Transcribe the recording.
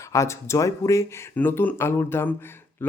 আজ জয়পুরে নতুন আলুর দাম।